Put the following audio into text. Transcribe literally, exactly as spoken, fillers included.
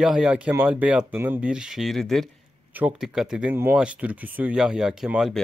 Yahya Kemal Beyatlı'nın bir şiiridir. Çok dikkat edin. Mohaç türküsü Yahya Kemal Beyatlı.